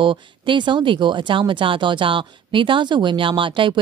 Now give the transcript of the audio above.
သေဆုံးသည်ကိုအကြောင်းမကြားသောကြောင့် မိသားစုဝင်များမှတိုက်ပွဲ